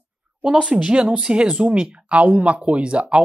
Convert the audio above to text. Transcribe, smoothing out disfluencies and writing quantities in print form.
O nosso dia não se resume a uma coisa, a